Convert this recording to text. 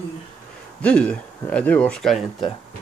Du? Nej, du orkar inte.